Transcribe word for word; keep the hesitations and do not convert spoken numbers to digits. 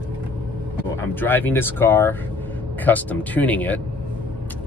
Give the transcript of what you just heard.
I'm driving this car, custom tuning it.